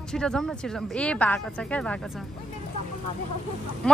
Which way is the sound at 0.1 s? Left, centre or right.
Centre.